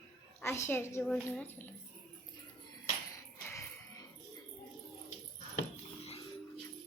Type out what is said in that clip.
আসি আজকে বন্ধুরা, চলো।